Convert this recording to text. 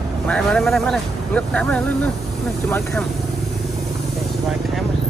មកមកមកមកងឹបដាក់មកលឿនលឿននេះចាំឲ្យខំចាំឲ្យខំ។